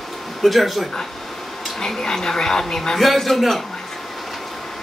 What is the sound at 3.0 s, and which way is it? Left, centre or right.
Speech, centre.